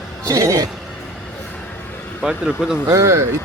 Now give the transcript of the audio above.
谢谢你。 빨대를 꽂아서. 예.